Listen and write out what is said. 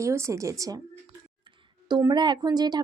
সেজেছে। তোমরা এখন যে।